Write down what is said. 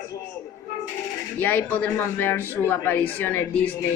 Y ahí podremos ver su aparición en Disney.